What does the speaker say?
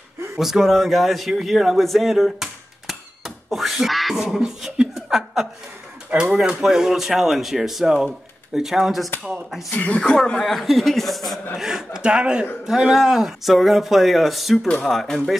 What's going on, guys? Hugh here, and I'm with Xander. Oh, shit. All right, we're gonna play a little challenge here. So the challenge is called I See the Corner of My Eyes. Damn it! Time out! So we're gonna play Super Hot, and basically